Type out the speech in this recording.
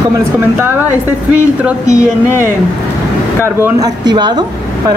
Como les comentaba, este filtro tiene carbón activado.